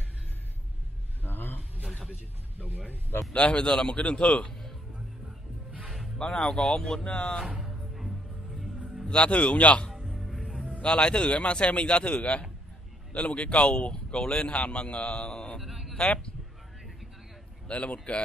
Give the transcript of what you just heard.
Đó. Đây, bây giờ là một cái đường thử. Bác nào có muốn ra thử không nhở? Ra lái thử cái, mang xe mình ra thử cái. Đây là một cái cầu, cầu lên hàn bằng thép. Đây là một cái.